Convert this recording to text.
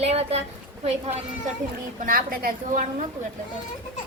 લેવા હતા ખોઈ થવાની છઠ્ઠી દી, પણ આપણે કાંઈ જોવાનું નહોતું એટલે તો.